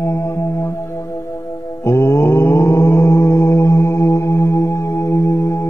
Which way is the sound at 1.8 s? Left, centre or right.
Left.